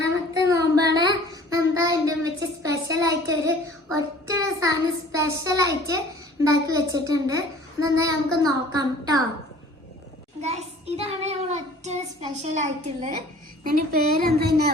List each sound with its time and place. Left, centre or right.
0.4 s child singing: centre
3.9 s a child's voice: centre
10.4 s a child's voice: centre